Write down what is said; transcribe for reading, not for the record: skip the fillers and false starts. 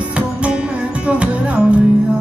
Son momentos de la vida.